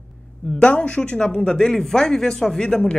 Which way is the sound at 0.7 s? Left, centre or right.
Left.